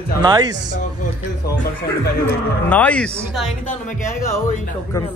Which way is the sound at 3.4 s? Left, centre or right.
Left.